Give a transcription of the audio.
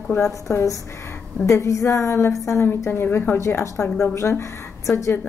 Akurat to jest dewiza, ale wcale mi to nie wychodzi aż tak dobrze.